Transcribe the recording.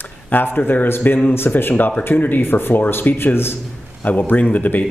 After there has been sufficient opportunity for floor speeches, I will bring the debate